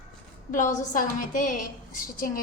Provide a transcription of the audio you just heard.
Blouse సగం అయితే stitching.